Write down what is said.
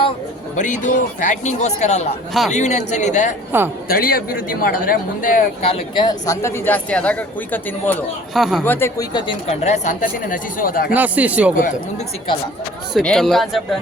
ಬರೀ ಇದು ಫ್ಯಾಟ್ನಿಂಗ್ಗೋಸ್ಕರ ಅಲ್ಲ, ಅಳಿವಿನಂಚಲ್ಲಿದೆ. ತಳಿ ಅಭಿವೃದ್ಧಿ ಮಾಡಿದ್ರೆ ಮುಂದೆ ಕಾಲಕ್ಕೆ ಸಂತತಿ ಜಾಸ್ತಿ ಆದಾಗ ಕುಯ್ಕ ತಿನ್ಬೋದು. ಹಾ, ಹಾ. ಇವತ್ತೇ ಕುಯ್ಕ ತಿನ್ಕೊಂಡ್ರೆ ಸಂತತಿನ ನಶಿಸಿ ಹೋದಾಗ ನಶಿಸಿ ಹೋಗುತ್ತೆ. ಮುಂದಕ್ಕೆ ಸಿಕ್ಕಲ್ಲ. ಸಿಕ್ಕಲ್ಲ. Main concept.